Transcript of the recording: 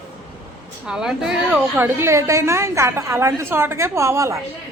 అలాంటి ఒక అడుగు లేట్ అయినా ఇంకా అలాంటి చోటకే పోవాలా.